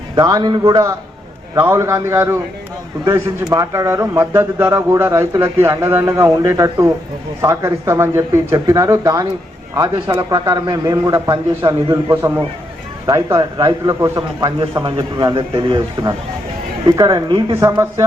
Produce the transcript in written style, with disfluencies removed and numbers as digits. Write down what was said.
దానిని కూడా రాహుల్ గాంధీ గారు ఉద్దేశించి మాట్లాడారు. మద్దతు ధర కూడా రైతులకి అండదండగా ఉండేటట్టు సహకరిస్తామని చెప్పినారు. దాని ఆదేశాల ప్రకారమే మేము కూడా పనిచేసే నిధుల కోసము రైతుల కోసము పనిచేస్తామని చెప్పి మీ అందరికి తెలియజేస్తున్నాను. ఇక్కడ నీటి సమస్య.